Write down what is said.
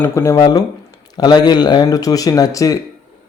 అనుకునే వాళ్ళు, అలాగే ల్యాండ్ చూసి నచ్చి.